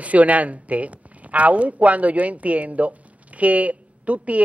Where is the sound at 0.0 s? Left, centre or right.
Right.